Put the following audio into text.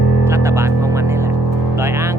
รัฐบาลของมันนี่แหละ โดยอ้าง